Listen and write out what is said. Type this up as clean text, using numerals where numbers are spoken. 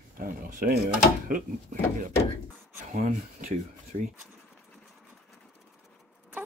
I don't know. So anyway, get up here. 1, 2, 3.